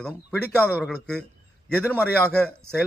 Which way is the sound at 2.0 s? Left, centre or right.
Centre.